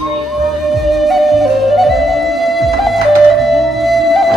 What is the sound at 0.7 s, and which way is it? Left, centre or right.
Flute, centre.